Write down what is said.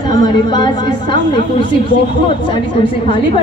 हमारे पास इस सामने कुर्सी, बहुत सारी कुर्सी खाली।